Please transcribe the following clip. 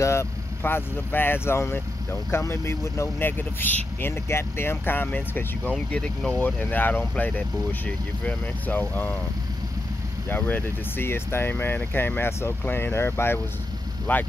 Up. Positive vibes only. Don't come at me with no negative shit in the goddamn comments, because you're going to get ignored, and I don't play that bullshit, you feel me? So, y'all ready to see this thing, man? It came out so clean. Everybody was liking.